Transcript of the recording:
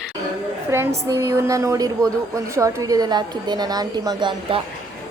Friends, ನೀವು ಇವನ್ನ ನೋಡಿರ್ಬೋದು, ಒಂದು ಶಾರ್ಟ್ ವಿಡಿಯೋದಲ್ಲಿ ಹಾಕಿದ್ದೆ ನನ್ನ ಆಂಟಿ ಮಗ ಅಂತ.